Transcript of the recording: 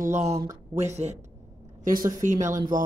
Along with it. There's a female involved.